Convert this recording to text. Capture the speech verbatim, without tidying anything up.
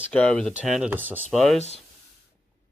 Let's go with Eternatus, I suppose.